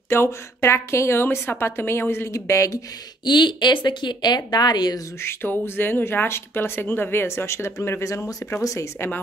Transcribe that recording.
Então, pra quem ama esse sapato também, é um sling bag. E esse daqui é da Arezzo. Estou usando já, acho que pela segunda vez. Eu acho que da primeira vez eu não mostrei pra vocês. É